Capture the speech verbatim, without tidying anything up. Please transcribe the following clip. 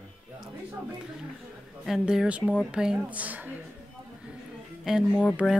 And there's more paints and more brands.